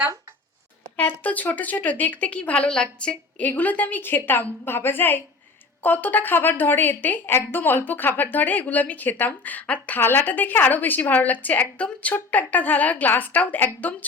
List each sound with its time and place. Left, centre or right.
0.9 s a woman's voice: left